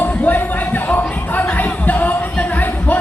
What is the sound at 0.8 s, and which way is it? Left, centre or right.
Music, left.